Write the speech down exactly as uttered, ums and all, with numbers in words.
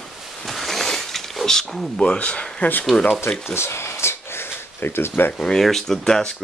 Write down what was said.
A school bus. Screw it, I'll take this. Take this back with me. Here's the desk.